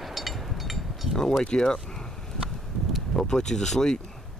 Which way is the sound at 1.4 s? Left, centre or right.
Centre.